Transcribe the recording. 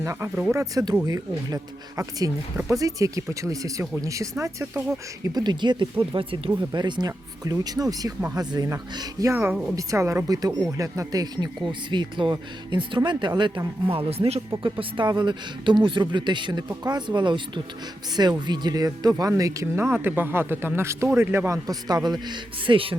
На Аврора це другий огляд акційних пропозицій, які почалися сьогодні 16-го і будуть діяти по 22 березня включно у всіх магазинах. Я обіцяла робити огляд на техніку, світло, інструменти, але там мало знижок поки поставили, тому зроблю те, що не показувала. Ось тут все у відділі до ванної кімнати, багато там на штори для ванн поставили. Все, що